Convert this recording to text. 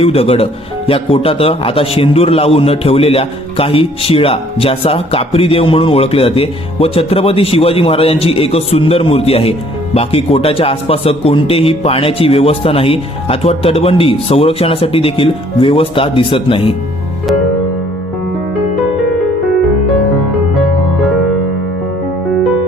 दगड. या कोटात आता शेंदूर लावून ठेवलेल्या काही शिळा, ज्याचा कापरी देव म्हणून ओळखले जाते व छत्रपती शिवाजी महाराजांची एक सुंदर मूर्ती आहे. बाकी कोटाच्या आसपास कोणतेही पाण्याची व्यवस्था नाही अथवा तटबंदी संरक्षणासाठी देखील व्यवस्था दिसत नाही.